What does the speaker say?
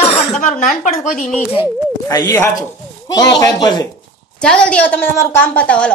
પણ તમારું નાનપણ કોઈ દી નહીં જાય. હા, એ સાચું. થોડો ટાઈમ પછી. જાઓ જલ્દી, હવે તમે તમારું કામ પતાવો. હાલો.